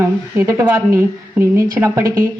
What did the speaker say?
ఎదుటివారిని నిందించినప్పటికీ.